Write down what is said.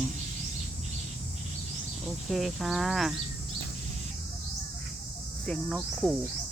โอเคค่ะ เสียงนกขู่